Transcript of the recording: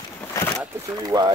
Not the 3Y.